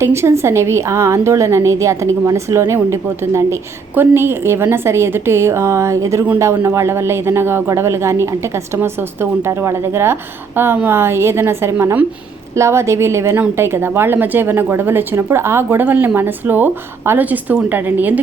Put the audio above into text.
Tensions అనేవి, ఆ ఆందోళన అనేది అతనికి మనసులోనే ఉండిపోతుందండి. కొన్ని ఏమన్నా సరే ఎదురుగుండా ఉన్న వాళ్ళ వల్ల ఏదైనా గొడవలు కానీ, అంటే కస్టమర్స్ వస్తూ ఉంటారు, వాళ్ళ దగ్గర ఏదైనా సరే మనం లావాదేవీలు ఏవైనా ఉంటాయి కదా, వాళ్ళ మధ్య ఏమైనా గొడవలు వచ్చినప్పుడు ఆ గొడవల్ని మనసులో ఆలోచిస్తూ ఉంటాడండి. ఎందుకు?